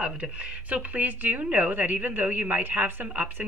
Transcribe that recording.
So please do know that even though you might have some ups and